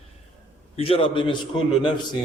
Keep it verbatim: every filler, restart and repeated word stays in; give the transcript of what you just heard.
Yüce Rabbimiz kullu nefsin.